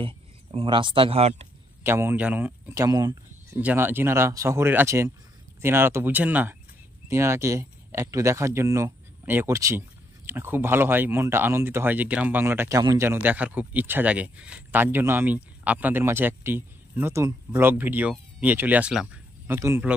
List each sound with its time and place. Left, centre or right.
0.0 s speech: centre
1.8 s speech: centre